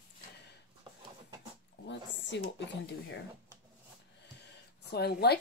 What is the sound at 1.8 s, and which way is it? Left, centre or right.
Speech, left.